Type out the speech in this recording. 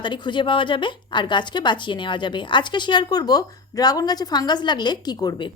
তাড়াতাড়ি খুঁজে পাওয়া যাবে আর গাছকে বাঁচিয়ে নেওয়া যাবে। আজকে শেয়ার করব ড্রাগন গাছে ফাঙ্গাস লাগলে কি করবে।